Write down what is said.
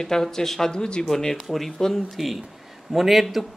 এটা হচ্ছে সাধু জীবনের পরিপন্থী। মনের দুঃখ।